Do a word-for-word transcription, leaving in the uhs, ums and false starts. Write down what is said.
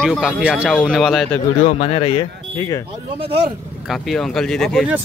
Video काफ़ी अच्छा होने वाला है, तो वीडियो में बने रहिए, ठीक है। काफ़ी अंकल जी देखिए।